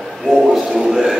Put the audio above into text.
What was still there.